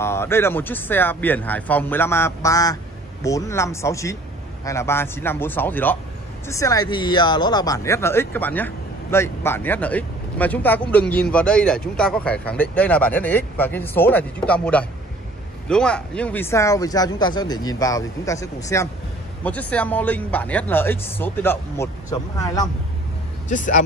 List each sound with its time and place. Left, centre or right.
0.0 s speech: centre
23.5 s speech: left